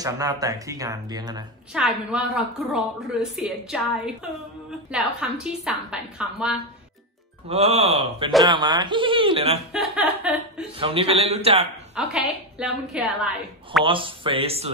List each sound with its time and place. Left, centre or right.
0.0 s speech: centre
1.7 s a woman's voice: centre
7.4 s speech: right
9.7 s a woman's voice: centre
10.8 s speech: right
11.9 s a woman's voice: centre
13.8 s speech: right